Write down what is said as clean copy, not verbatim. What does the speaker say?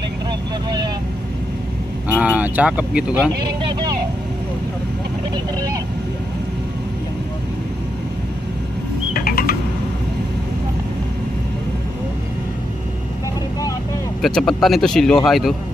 Nah, cakep gitu kan. Kecepatan itu si Doha itu.